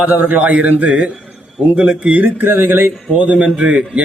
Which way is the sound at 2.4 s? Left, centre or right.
Right.